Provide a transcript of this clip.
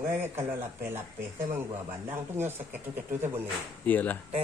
Kalau lapeh-lapeh tu mangguah balang tu nyo saketu-ketu tu bunyi. Iyolah.